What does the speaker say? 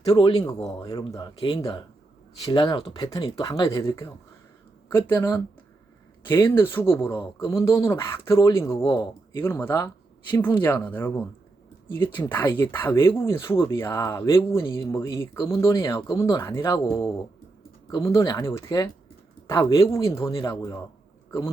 들어 올린 거고, 여러분들 개인들 신라젠하고 또 패턴이 또 한 가지 더 해드릴게요. 그때는 개인들 수급으로 검은 돈으로 막 들어 올린 거고, 이거는 뭐다? 신풍제약은 여러분 이게 지금 다 이게 다 외국인 수급이야. 외국인이 뭐 이 검은 돈이에요. 검은 돈 아니라고. 검은 돈이 아니고 어떻게? 다 외국인 돈이라고요. 검은.